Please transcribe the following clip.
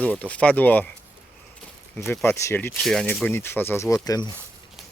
To wpadło. Wypad się liczy, a nie gonitwa za złotem.